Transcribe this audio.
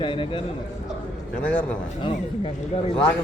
ചൈനക്കാരനാണോ? ചൈനക്കാരനാണോ? Dragon.